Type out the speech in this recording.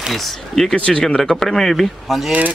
ये किस चीज़ के अंदर है? कपड़े में ये भी? हाँ जी, ये।